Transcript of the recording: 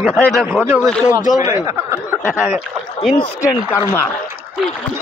গাড়িটা গজবে চোখ জ্বলবে, ইনস্ট্যান্ট কার্মা।